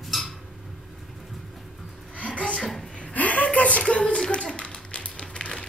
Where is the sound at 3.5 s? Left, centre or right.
Left.